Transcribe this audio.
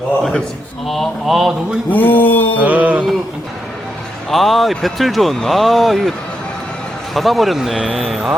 너무 힘들다. 아, 이 배틀존. 아, 이거 닫아버렸네. 아.